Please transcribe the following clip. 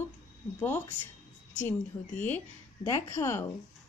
Box চিহ্ন দিয়ে দেখাও।